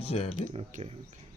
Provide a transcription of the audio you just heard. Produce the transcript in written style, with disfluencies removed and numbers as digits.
చేయాలి. ఓకే.